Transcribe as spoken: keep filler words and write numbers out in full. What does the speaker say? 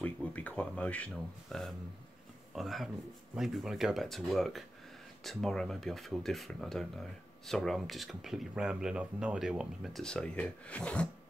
Week will be quite emotional. Um, and I haven't, maybe when I go back to work tomorrow, maybe I'll feel different. I don't know. Sorry, I'm just completely rambling. I've no idea what I'm meant to say here.